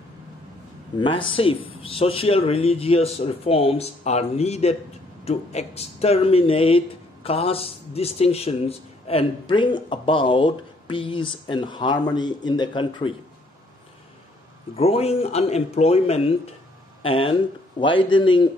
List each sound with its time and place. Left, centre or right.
0.9 s a man's voice: centre
14.8 s a man's voice: left